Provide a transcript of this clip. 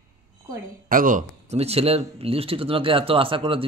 করে। হ্যাঁ গো, তুমি ছেলের লিপস্টিকটা তোমাকে এত আশা করে।